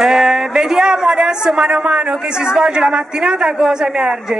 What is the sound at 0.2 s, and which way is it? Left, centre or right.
Speech, centre.